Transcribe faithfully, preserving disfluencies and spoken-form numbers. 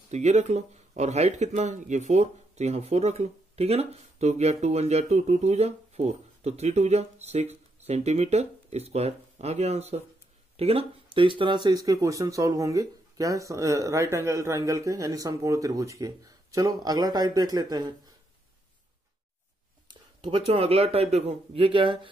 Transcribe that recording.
तो ये रख लो, और हाइट कितना है ये फोर, तो यहाँ फोर रख लो, ठीक है ना। तो क्या टू वन जा to, to to जा फोर, तो थ्री टू जा six centimetre square आ गया आंसर, ठीक है ना। तो इस तरह से इसके क्वेश्चन सॉल्व होंगे, क्या है right angle triangle के, यानी समकोण त्रिभुज के। चलो अगला टाइप देख लेते हैं। तो बच्चों अगला टाइप देखो, ये क्या है?